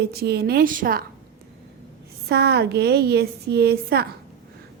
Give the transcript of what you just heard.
HA ನೇ ಶ, ಸಾಗೆ SA ಸ.